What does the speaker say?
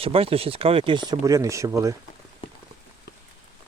Ще бачите, ще цікаво, які ще бур'яни ще були.